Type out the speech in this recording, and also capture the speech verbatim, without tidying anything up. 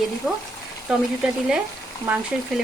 দিব। টমেটোটা দিলে মাংসের ফ্লেভার।